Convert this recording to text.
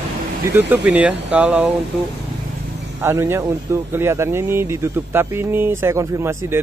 Ditutup ini ya, kalau untuk anunya, untuk kelihatannya ini ditutup. Tapi ini saya konfirmasi dari